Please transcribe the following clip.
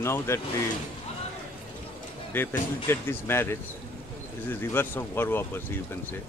Now that they facilitate this marriage, this is reverse of Ghar Wapsi, you can say.